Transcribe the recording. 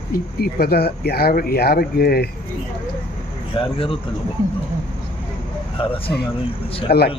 ಈ ಪದ ಯಾರಿಗೆ? ಯಾರಿಗಾರು ತಗೋಬಹುದು. ಅರಸನಾರಾಯಣ. ಅಲ್ಲ.